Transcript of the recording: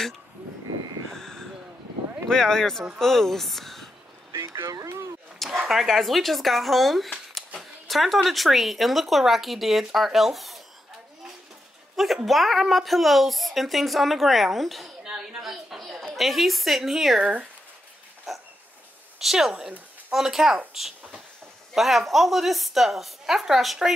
We out here some fools. All right, guys, we just got home, turned on the tree, and look what Rocky did, our elf. Look at, why are my pillows and things on the ground? No, you're not about to eat them. And he's sitting here chilling on the couch. But I have all of this stuff after I straightened.